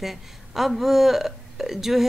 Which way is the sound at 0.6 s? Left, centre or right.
Centre.